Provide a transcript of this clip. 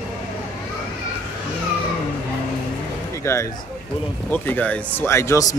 Hey guys, hold on. Okay guys, so I just